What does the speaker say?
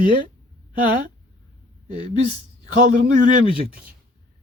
Diye biz kaldırımda yürüyemeyecektik.